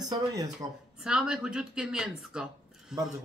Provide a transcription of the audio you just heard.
Same mięsko. Same chudziutkie mięsko. Bardzo.